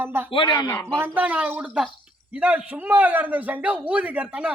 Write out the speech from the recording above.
வந்தான். ஓடி வந்தான். வந்தா நான் கொடுத்தான். இதான் சும்மா கிடந்த சங்க ஊதி கருத்தான.